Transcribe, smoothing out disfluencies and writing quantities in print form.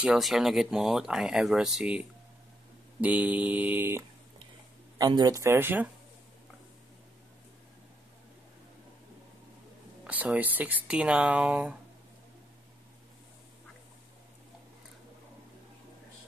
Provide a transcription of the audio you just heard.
CyanogenMod I ever see the Android version. So it's 60 now.